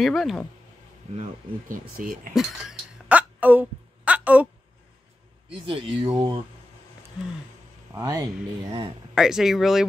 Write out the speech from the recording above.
Your buttonhole. No, you can't see it. Uh-oh. Uh-oh. He's an Eeyore. I didn't do that. All right, so you really